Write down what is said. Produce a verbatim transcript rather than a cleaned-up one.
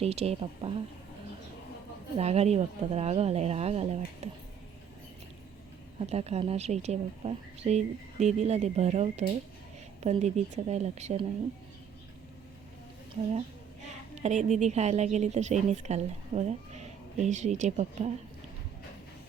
श्रीचे पप्पा रागाने बघतात, राग आलाय, राग आलाय वाटतं. आता खाणार श्रीचे पप्पा. श्री दीदीला ते भरवतोय, पण दीदीचं काही लक्ष नाही. बघा, अरे दीदी खायला गेली तर श्रीनीच खाल्लं. बघा, हे श्रीचे पप्पा.